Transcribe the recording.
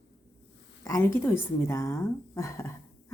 딸기도 있습니다.